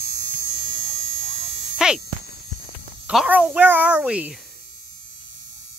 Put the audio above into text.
Hey! Carl, where are we?